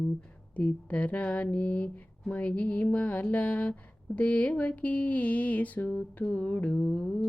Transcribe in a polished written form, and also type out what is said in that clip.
తిత్తరాని మహిమల దేవకీ సుతుడు.